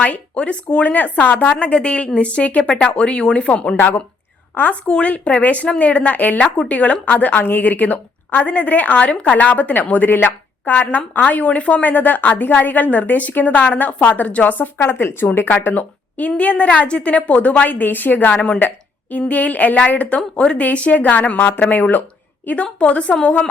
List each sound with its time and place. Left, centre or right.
0.3 s a woman's voice: left
4.9 s speech: left
5.4 s a woman's voice: left
6.4 s a woman's voice: left
7.1 s a woman's voice: left
14.8 s speech: left
15.5 s speech: left
16.1 s a woman's voice: left
20.6 s a woman's voice: left
22.9 s a woman's voice: left